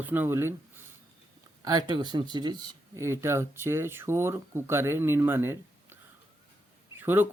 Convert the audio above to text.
প্রশ্নাবলীর আরেকটা question series, এটা হচ্ছে সৌর কুকারের নির্মাণের। সৌর।